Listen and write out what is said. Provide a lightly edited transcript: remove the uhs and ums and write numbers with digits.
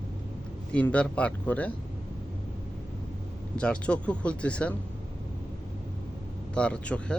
তিনবার পাঠ করে যার চক্ষু খুলতেছেন তার চোখে।